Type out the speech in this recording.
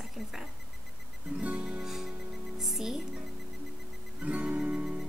Second fret. C.